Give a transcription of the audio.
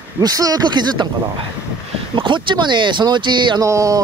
薄く削ったんかな。まあ、こっちもね、そのうち、